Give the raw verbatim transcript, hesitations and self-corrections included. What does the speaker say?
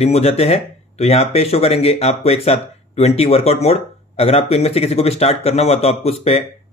हो जाते हैं। तो यहाँ पे शो करेंगे आपको एक साथ twenty workout mode. अगर आपको इनमें से किसी को भी स्टार्ट करना हुआ तो आपको उस पर।